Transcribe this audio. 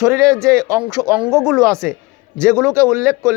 শরীরের যে অঙ্গগুলো আছে যেগুলোকে উল্লেখ করলে।